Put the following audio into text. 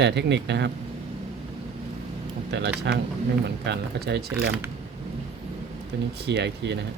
แต่เทคนิคนะครับ ของแต่ละช่างไม่เหมือนกันแล้วก็ใช้เชลม ตัวนี้เขี่ยอีกทีนะฮะ